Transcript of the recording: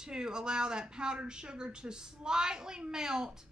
To allow that powdered sugar to slightly melt.